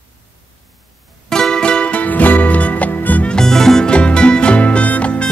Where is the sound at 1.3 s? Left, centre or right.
Centre; by 3.3 s left.